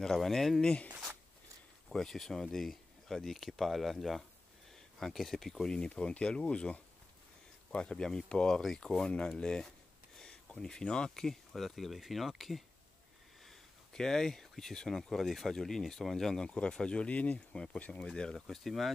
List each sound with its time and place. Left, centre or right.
0.0 s speech: centre
0.6 s speech: centre
1.9 s speech: centre
10.1 s a sound: centre
11.1 s speech: centre
13.9 s speech: centre; by 18.0 s left
18.0 s speech: centre